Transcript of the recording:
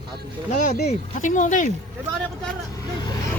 Lala, Dave. Hati mo, Dave. Dave, baka na kutsara. Dave.